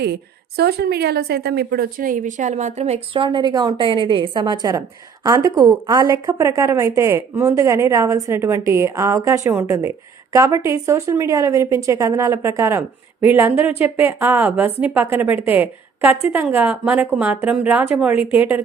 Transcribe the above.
Social మీడియాలో సైతం ఇప్పుడు వచ్చిన ఈ విషయాలు మాత్రం ఎక్స్ట్రాడినరీగా ఉంటాయనేది సమాచారం. అందుకు ఆ లెక్క ప్రకారం అయితే ముందుగానే రావాల్సినటువంటి ఆ అవకాశం ఉంటుంది. కాబట్టి సోషల్ మీడియాలో వినిపించే కథనాల ప్రకారం వీళ్ళందరూ చెప్పే ఆ బస్ని పక్కన పెడితే ఖచ్చితంగా మనకు మాత్రం రాజమౌళి థియేటర్.